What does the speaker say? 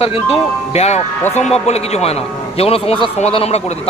কিন্তু অসম্ভব বলে কিছু হয় না, যে কোনো সমস্যার সমাধান আমরা করে দিই।